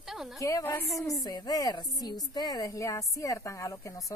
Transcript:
¿Qué va a suceder si ustedes le aciertan a lo que nosotros